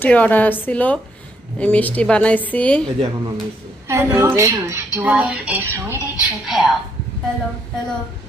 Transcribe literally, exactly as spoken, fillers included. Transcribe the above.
Order ছিল, এই মিষ্টি বানাইছি। এই যে এখন অন হয়েছে। এই যে। Bluetooth device is ready to pair. Hello, hello.